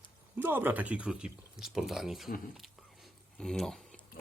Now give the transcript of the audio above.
Dobra, taki krótki spontanik. No.